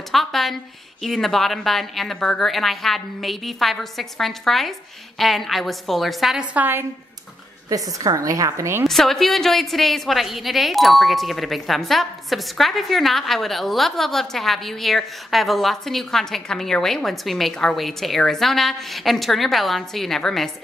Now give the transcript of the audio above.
Top bun, eating the bottom bun and the burger, and I had maybe 5 or 6 French fries, and I was full or satisfied. This is currently happening. So if you enjoyed today's What I Eat in a Day, don't forget to give it a big thumbs up. Subscribe if you're not. I would love, love, love to have you here. I have lots of new content coming your way once we make our way to Arizona, and turn your bell on so you never miss.